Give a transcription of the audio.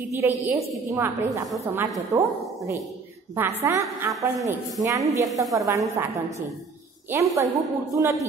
સ્થિતિ રહી એ સ્થિતિમાં આપણો સમાજ જતો રહે. ભાષા આપણને જ્ઞાન વ્યક્ત કરવાનું સાધન છે એમ કહેવું પૂરતું નથી.